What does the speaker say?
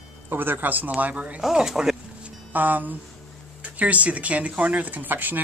Over there across from the library. Oh, okay. Here you see the candy corner, the confectionery.